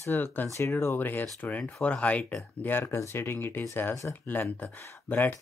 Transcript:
Considered over here, student, for height they are considering it is as length, breadth.